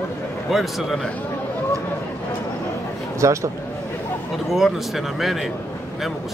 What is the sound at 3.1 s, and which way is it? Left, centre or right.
Speech, right.